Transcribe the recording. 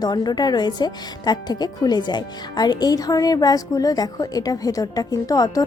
দণ্ডটা রয়েছে তার থেকে খুলে যায়। আর এই ধরনের ব্রাশগুলো দেখো, এটা ভেতরটা কিন্তু অত।